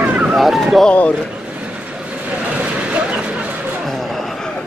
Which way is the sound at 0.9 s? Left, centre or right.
Centre.